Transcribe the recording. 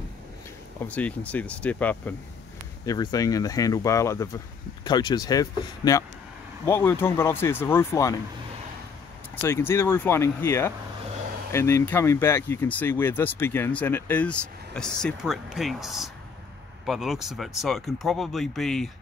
Obviously you can see the step up and everything and the handlebar like the coaches have. Now, what we were talking about obviously is the roof lining. So you can see the roof lining here, and then coming back you can see where this begins, and it is a separate piece by the looks of it. So it can probably be